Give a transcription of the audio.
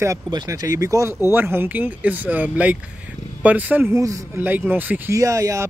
आपको बचना चाहिए, because over honking is like person who's like नौसिखिया या।